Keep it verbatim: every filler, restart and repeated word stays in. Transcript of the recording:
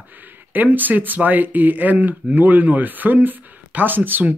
M C zwei E N null null fünf, passend zum